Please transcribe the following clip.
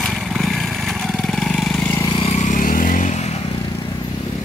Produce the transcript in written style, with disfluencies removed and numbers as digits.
(no speech)